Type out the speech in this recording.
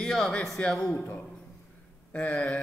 Io avessi avuto